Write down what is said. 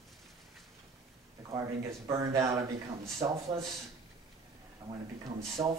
The carving gets burned out and becomes selfless. And when it becomes selfless,